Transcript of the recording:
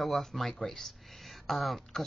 Off my grace. Because